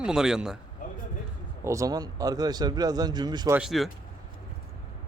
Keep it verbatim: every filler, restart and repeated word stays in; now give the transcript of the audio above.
Bunların yanına. O zaman arkadaşlar birazdan cümbüş başlıyor.